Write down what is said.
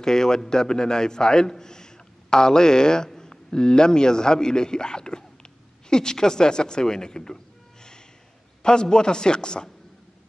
ئێوە دەبنە ناوی فاعل، ئاڵێ لم يذهب إليه أحد، هیچ کەس تا ئێستا قسەی وای نەکردووە. پس بۆتە سێ قسە.